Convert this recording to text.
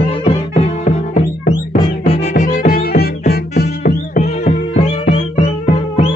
(no speech)